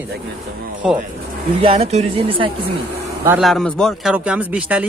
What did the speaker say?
Xo'p, yurgani 458 ming. Barlarimiz bor, korobkamiz 5 talik.